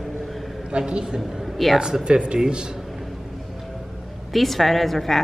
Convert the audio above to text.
Like Ethan did. Yeah. That's the 50s. These photos are fascinating.